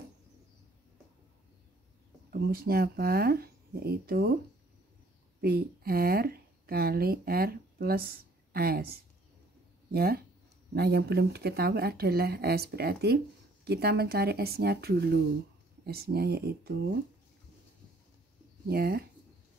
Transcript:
Rumusnya apa? Yaitu PR kali R plus S. Ya. Nah, yang belum diketahui adalah S, berarti kita mencari S-nya dulu. S-nya yaitu ya.